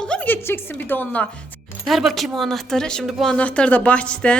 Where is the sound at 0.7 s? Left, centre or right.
Left.